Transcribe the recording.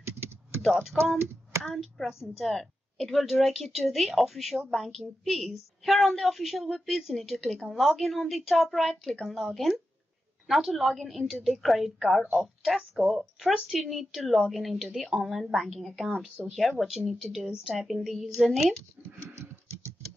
.com and press enter. It will direct you to the official banking page. Here on the official web page, you need to click on login on the top right, click on login. Now to log in into the credit card of Tesco, first you need to log in into the online banking account. So here what you need to do is type in the username.